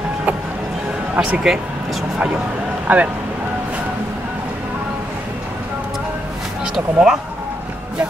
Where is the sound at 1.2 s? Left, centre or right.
Right.